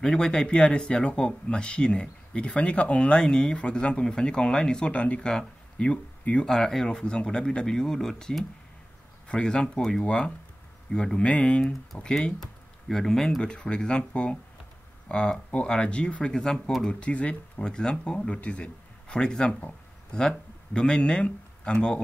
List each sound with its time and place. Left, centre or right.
0.0 s speech: centre
6.4 s speech: centre
12.0 s speech: centre
13.4 s speech: centre
17.0 s a man's voice: left